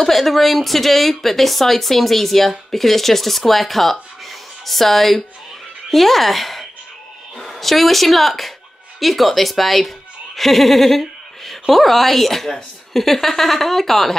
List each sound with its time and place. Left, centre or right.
0.0 s a woman's voice: centre